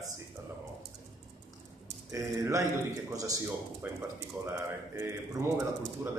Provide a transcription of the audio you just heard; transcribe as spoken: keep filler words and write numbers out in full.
Alla morte. Eh, L'A I D O di che cosa si occupa in particolare? Eh, promuove la cultura